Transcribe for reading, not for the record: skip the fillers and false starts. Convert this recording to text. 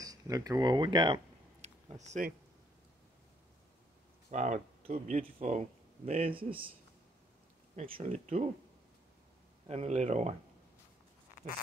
Look at what we got. Let's see. Wow, two beautiful vases. Actually two and a little one. Let's